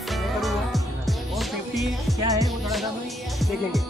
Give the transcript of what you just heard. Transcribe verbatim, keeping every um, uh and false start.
मैं करूँगा और सेफ्टी क्या है वो थोड़ा सा अपन देखेंगे।